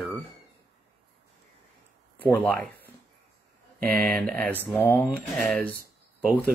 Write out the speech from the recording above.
For life. And as long as both of